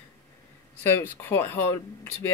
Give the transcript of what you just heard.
So it's quite hard to be